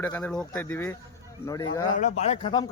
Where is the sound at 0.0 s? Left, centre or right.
Centre.